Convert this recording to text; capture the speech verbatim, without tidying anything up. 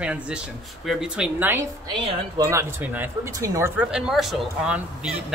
Transition. We are between ninth and, well, not between ninth, we're between Northrop and Marshall on the